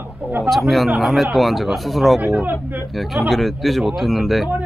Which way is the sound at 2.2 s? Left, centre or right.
Right.